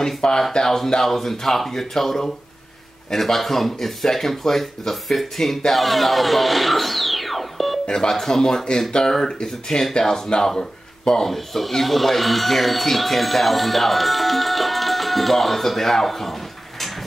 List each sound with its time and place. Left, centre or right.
0.2 s speech: left
1.0 s speech: centre
5.7 s music: centre
7.8 s speech: left
11.2 s speech: centre